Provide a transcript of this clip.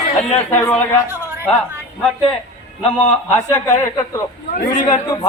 12,000 ಒಳಗ. ಮತ್ತೆ ನಮ್ಮ ಆಶಾ ಕಾರ್ಯಕರ್ತರು ಇವರಿಗಂತೂ.